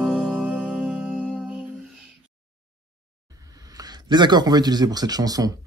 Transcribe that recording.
Les accords qu'on va utiliser pour cette chanson.